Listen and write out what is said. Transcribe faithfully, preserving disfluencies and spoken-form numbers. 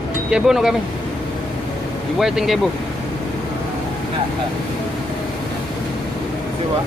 Kebo no kami. Di waiting kebo.